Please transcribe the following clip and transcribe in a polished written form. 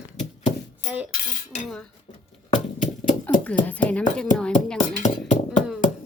ใส่หัว เอาเกลือใส่น้ำจักหน่อยมันยังนะ อืม